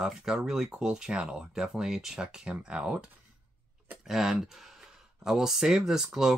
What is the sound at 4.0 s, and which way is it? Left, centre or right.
Speech, centre.